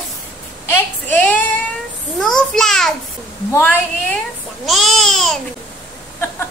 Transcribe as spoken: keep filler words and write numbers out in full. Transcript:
X is? No flags. Y is? Man.